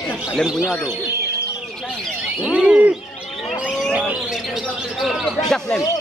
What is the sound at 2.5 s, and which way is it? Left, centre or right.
Speech, centre.